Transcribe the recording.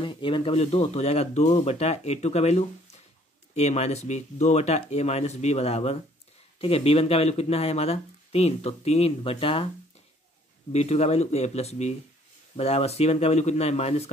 A1 का value 2, तो हो जाएगा 2 बटा A2 का value a minus B, 2 बटा ए माइनस बी बराबर, ठीक है, B1 का वैल्यू कितना है हमारा 3, तो 3 बटा B2 का value a plus B बराबर C1 का वैल्यू कितना है माइनस का।